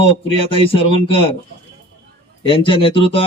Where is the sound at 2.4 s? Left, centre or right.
Centre.